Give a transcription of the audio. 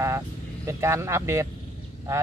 เป็นการอัปเดต